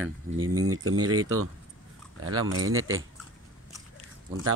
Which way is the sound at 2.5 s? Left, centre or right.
Right.